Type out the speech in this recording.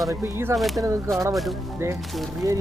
ഇപ്പൊ ഈ സമയത്ത് തന്നെ നിങ്ങൾക്ക് കാണാൻ പറ്റും, ദേ ചെറിയ.